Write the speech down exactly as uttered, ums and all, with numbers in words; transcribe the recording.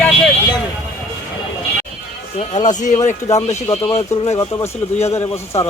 এলাচি এবার একটু দাম বেশি গতবারের তুলনায়। গতবার ছিল দুই হাজার, এবছর চার।